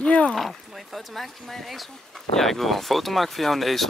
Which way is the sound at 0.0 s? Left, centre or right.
Left.